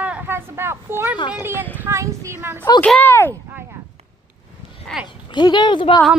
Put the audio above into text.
Has about 4 million times the amount of Okay. I have. Hey. He cares about how.